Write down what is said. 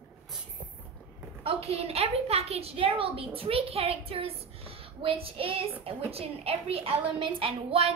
Okay, in every package there will be 3 characters, which in every element, and 1